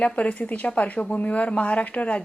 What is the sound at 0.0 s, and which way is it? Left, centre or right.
A woman's voice, left.